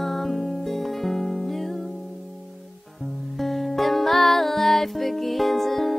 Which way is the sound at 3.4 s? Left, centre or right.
Centre.